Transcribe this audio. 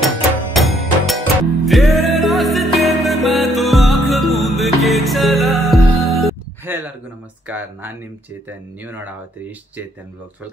ಎಲ್ಲರಿಗೂ ನಮಸ್ಕಾರ, ನಾನು ನಿಮ್ಮ ಚೇತನ್, ನೀವು ನೋಡಾವತ್ರಿ ಇಷ್ಟು ಚೇತನ್ ಬ್ಲಾಗ್ಸ್.